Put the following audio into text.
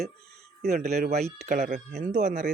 ഇതുണ്ടല്ലോ ഒരു white colour, എന്തുവാണെന്നറിയ.